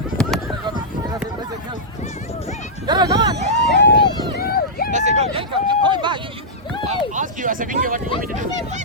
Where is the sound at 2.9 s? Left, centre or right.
Centre.